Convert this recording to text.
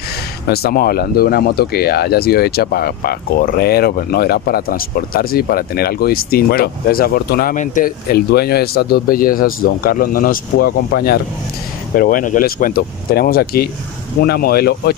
No estamos hablando de una moto que haya sido hecha para correr, o no, era para transportarse y para tener algo distinto. Bueno, desafortunadamente el dueño de estas dos bellezas, don Carlos, no nos pudo acompañar. Pero bueno, yo les cuento. Tenemos aquí una modelo